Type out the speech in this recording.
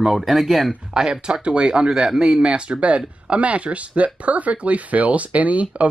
Mode. And again, I have tucked away under that main master bed a mattress that perfectly fills any of